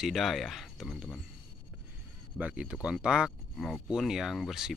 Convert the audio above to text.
Ya teman-teman, baik itu kontak maupun yang bersifat.